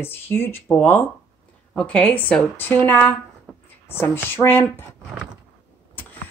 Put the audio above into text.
This huge bowl. Okay, so tuna, some shrimp.